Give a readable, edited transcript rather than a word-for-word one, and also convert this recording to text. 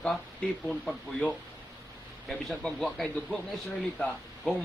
Ka tipon pagpuyo. Kay bisan pag wa kay dugo nga Israelita, kung